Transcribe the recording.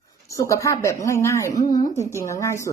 สุขภาพแบบง่ายๆจริงๆง่ายสุด